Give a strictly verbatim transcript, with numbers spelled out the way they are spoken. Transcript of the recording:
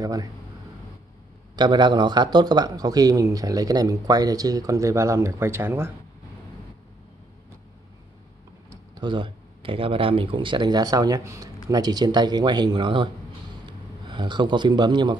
Các bạn này. Camera của nó khá tốt các bạn. Có khi mình phải lấy cái này mình quay đây chứ con vê ba lăm để quay chán quá. Thôi rồi, cái camera mình cũng sẽ đánh giá sau nhé. Hôm nay chỉ trên tay cái ngoại hình của nó thôi. À, không có phím bấm nhưng mà.